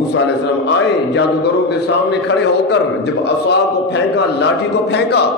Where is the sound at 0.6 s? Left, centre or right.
Left.